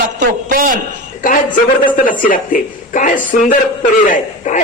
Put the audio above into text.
लागतो, पण काय जबरदस्त लस्सी लागते, काय सुंदर पनीर आहे, काय.